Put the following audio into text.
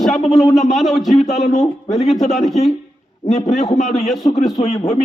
శాపములో ఉన్న మానవ జీవితాలను వెలిగించడానికి నీ ప్రియకుమారుడు యేసుక్రీస్తు ఈ భూమి.